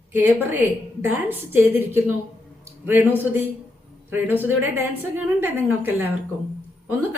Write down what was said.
കേബറെ dance ചെയ്തിരിക്കുന്നു Renusudhi. രേണുസുധിയുടെ dance കാണണ്ടേ നിങ്ങൾക്കെല്ലാവർക്കും? ഒന്ന്.